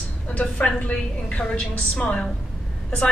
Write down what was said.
And a friendly, encouraging smile as I